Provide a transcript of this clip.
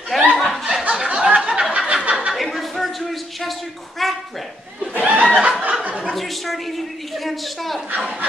Downtown Chester, they refer to as Chester Crackbread. Once you start eating it, you can't stop.